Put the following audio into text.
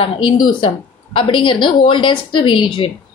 இந்துசம் அப்படிங்கிறது oldest religion.